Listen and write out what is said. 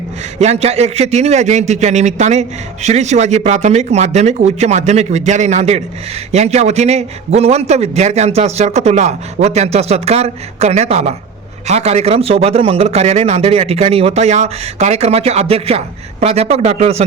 यांच्या 103व्या जयंतीच्या निमित्ताने श्री शिवाजी प्राथमिक, माध्यमिक, उच्च माध्यमिक विद्यालय नांदेड यांच्या वतीने गुणवंत विद्यार्थ्यांचा सरकतुला व त्यांचा सत्कार करण्यात आला. हा कार्यक्रम सौभद्र मंगल कार्यालय नांदेड या ठिकाणी होता. या कार्यक्रमाच्या अध्यक्षा प्राध्यापक डॉक्टर.